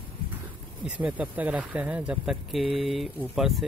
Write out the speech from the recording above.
इसमें तब तक रखते हैं जब तक कि ऊपर से।